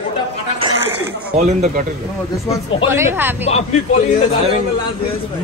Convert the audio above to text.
All in the gutter. No, this one's What are you having? Falling in the gutter.